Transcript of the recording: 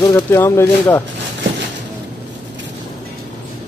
सूरखती आम ले का।